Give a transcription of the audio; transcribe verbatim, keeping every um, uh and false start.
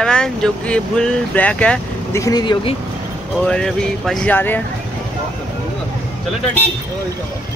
जो कि full black है, दिख नहीं रही होगी। और अभी पाजी जा रहे हैं। चले।